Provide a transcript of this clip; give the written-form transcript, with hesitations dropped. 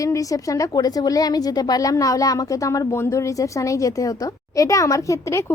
রিসেপশনটা করেছে বলে আমি যেতে পারলাম, না হলে আমাকে তো আমার বন্ধুর রিসেপশনেই যেতে হতো। এটা আমার ক্ষেত্রে খুব।